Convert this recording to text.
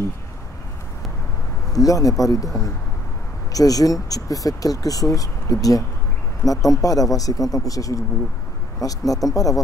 L'heure n'est pas de dormir. Tu es jeune, tu peux faire quelque chose de bien. N'attends pas d'avoir 50 ans pour chercher du boulot. N'attends pas d'avoir